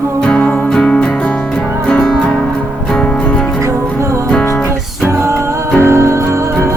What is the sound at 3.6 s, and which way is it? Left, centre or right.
Music, right.